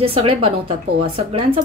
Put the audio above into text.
जे सगळे बनवतात पोहा, सगळ्यांचं.